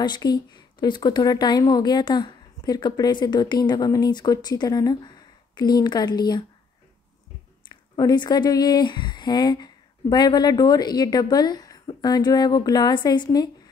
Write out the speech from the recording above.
की, तो इसको थोड़ा टाइम हो गया था, फिर कपड़े से 2-3 दफ़ा मैंने इसको अच्छी तरह ना क्लीन कर लिया। और इसका जो ये है बाहर वाला डोर, ये डबल जो है वो ग्लास है इसमें।